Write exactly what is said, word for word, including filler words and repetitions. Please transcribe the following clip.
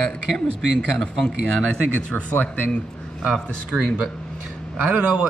Uh, camera's being kind of funky on. I think it's reflecting off the screen, but I don't know what.